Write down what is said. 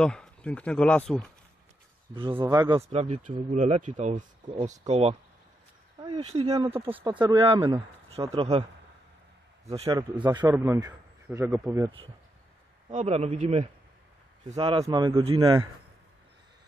Do pięknego lasu brzozowego, sprawdzić, czy w ogóle leci ta oskoła. A jeśli nie, no to pospacerujemy. No. Trzeba trochę zasiorbnąć świeżego powietrza. Dobra, no widzimy się zaraz, mamy godzinę.